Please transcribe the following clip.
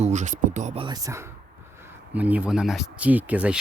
Дуже сподобалася. Мені вона настільки зайшла.